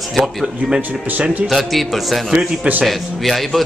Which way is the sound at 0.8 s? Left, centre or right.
Right.